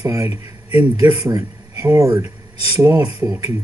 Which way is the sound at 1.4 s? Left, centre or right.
Right.